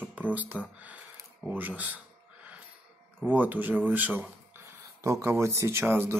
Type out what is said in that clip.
Просто ужас. Вот уже вышел. Только вот сейчас.